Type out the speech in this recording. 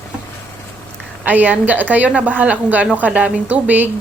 Ayan, kayo na bahala kung gaano kadaming tubig.